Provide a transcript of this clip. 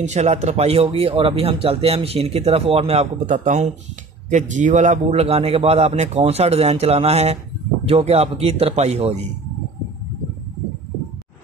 इंशाल्लाह तरपाई होगी। और अभी हम चलते हैं मशीन की तरफ और मैं आपको बताता हूँ कि जी वाला बूट लगाने के बाद आपने कौन सा डिज़ाइन चलाना है जो कि आपकी तरपाई हो जी।